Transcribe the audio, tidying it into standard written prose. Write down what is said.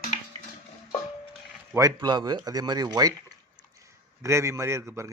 White pulao, அதே மாதிரி white gravy மாதிரியே இருக்குது பாருங்கள்.